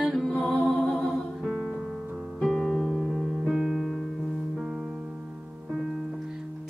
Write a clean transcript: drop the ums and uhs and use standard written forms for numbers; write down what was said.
More.